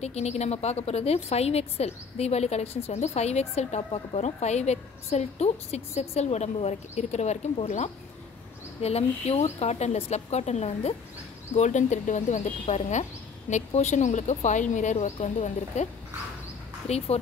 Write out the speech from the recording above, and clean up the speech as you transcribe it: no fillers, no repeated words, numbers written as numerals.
இன்றைக்கி நம்ம பார்க்க போகிறது 5XL Deepavali collections வந்து 5XL top பார்க்க போகிறோம். 5XL to 6XL உடம்பு வரைக்கும் இருக்கிற வரைக்கும் போடலாம். இது எல்லாமே பியூர் காட்டனில், ஸ்லப் காட்டனில் வந்து கோல்டன் த்ரெட் வந்து வந்திருக்கு பாருங்கள். நெக் போர்ஷன் உங்களுக்கு foil mirror work வந்து வந்திருக்கு. 3/4.